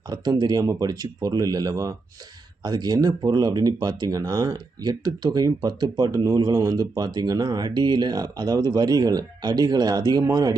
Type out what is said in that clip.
அர்த்தம் தெரியாமல் படித்து பொருள் இல்லை அல்லவா? அதுக்கு என்ன பொருள் அப்படின்னு பார்த்தீங்கன்னா, 8 தொகையும் 10 பாட்டு நூல்களும் வந்து பார்த்திங்கன்னா அடியில், அதாவது வரிகள், அடிகளை அதிகமான அடி.